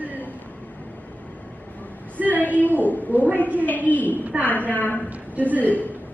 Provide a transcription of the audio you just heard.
私人衣物，我会建议大家就是。